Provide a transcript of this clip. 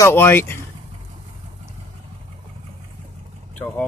Out white.